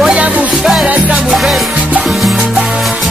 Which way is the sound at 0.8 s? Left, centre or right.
Right.